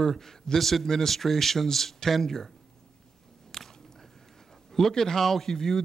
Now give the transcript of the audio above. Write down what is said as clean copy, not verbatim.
This administration's tenure. Look at how he viewed